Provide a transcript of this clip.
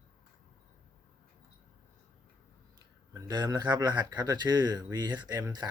เหมือนเดิมนะครับ รหัสเขาจะชื่อ VHM